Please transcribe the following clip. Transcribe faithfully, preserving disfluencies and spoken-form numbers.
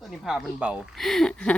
ตัวนี้ภาพมันเบา